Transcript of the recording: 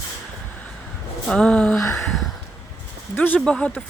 Дуже багато.